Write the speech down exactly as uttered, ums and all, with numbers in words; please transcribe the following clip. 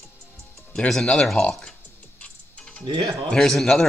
There's another hawk. Yeah. Hawk. There's another.